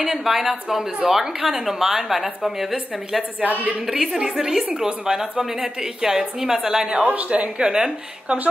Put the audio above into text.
Weihnachtsbaum besorgen kann, einen normalen Weihnachtsbaum. Ihr wisst nämlich, letztes Jahr hatten wir den riesen, riesen, riesengroßen Weihnachtsbaum. Den hätte ich ja jetzt niemals alleine aufstellen können. Komm schon.